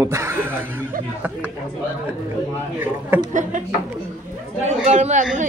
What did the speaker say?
গরমে।